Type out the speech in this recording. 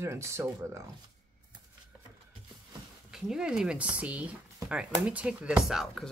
These are in silver though. Can you guys even see? All right, let me take this out because